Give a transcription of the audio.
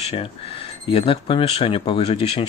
Jednak w pomieszczeniu powyżej 10.